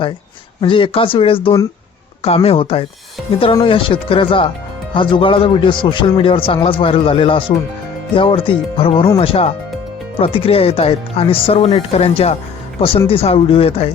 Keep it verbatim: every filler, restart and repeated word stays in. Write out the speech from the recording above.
आहे. म्हणजे एकाच वेळेस दोन कामे होत आहेत. मित्रांनो, या शेतकऱ्याचा हा जुगाडाचा व्हिडिओ सोशल मीडियावर चांगलाच व्हायरल झालेला असून यावरती भरभरून अशा प्रतिक्रिया येत आहेत आणि सर्व नेटकऱ्यांच्या पसंतीस हा व्हिडिओ येत आहे.